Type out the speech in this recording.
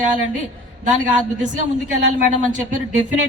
చేయాలండి, దానికి ఆ దిశగా ముందుకెళ్ళాలి మేడం అని చెప్పారు. డెఫినెట్.